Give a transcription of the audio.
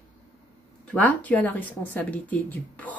Toi, tu as la responsabilité du